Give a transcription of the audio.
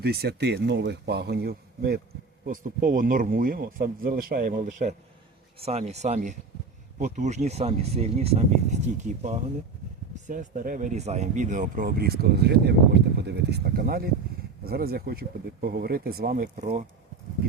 10 нових пагонів. Ми поступово нормуємо, залишаємо лише самі-самі потужні, самі сильні, самі стійкі пагони. Все старе вирізаємо. Відео про обрізку ожини ви можете подивитись на каналі. Зараз я хочу поговорити з вами про